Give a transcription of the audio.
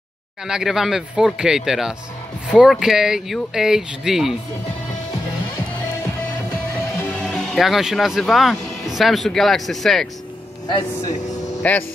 Nagrywamy w 4K teraz. 4K UHD. Jak on się nazywa? Samsung Galaxy 6. S6.